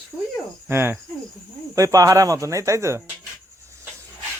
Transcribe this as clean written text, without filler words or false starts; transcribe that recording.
হ্যাঁ, ওই পাহারা মতো নেই, তাই তো?